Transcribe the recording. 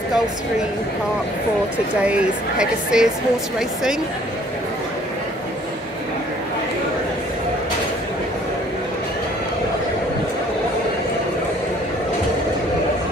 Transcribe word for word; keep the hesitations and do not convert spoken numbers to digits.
Gulfstream Park for today's Pegasus horse racing.